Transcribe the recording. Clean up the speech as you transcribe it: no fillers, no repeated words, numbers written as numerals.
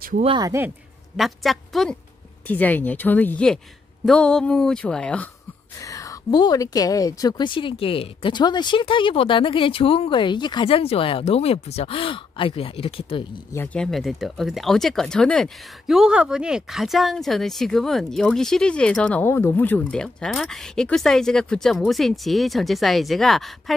좋아하는 납작분 디자인이에요. 저는 이게 너무 좋아요. 뭐 이렇게 좋고 싫은 게, 그러니까 저는 싫다기보다는 그냥 좋은 거예요. 이게 가장 좋아요. 너무 예쁘죠. 아이고야, 이렇게 또 이야기하면은 또 근데 어쨌건 저는 요 화분이 가장, 저는 지금은 여기 시리즈에서는 너무 좋은데요. 자, 입구 사이즈가 9.5cm, 전체 사이즈가